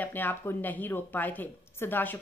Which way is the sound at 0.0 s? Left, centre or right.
Left.